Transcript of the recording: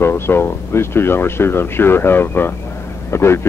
So these two young receivers, I'm sure, have a great future.